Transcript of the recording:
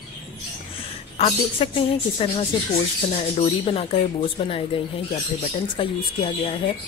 आप देख सकते हैं किस तरह से बोस बनाए, डोरी बनाकर बोस बनाए गई हैं या फिर बटन्स का यूज़ किया गया है।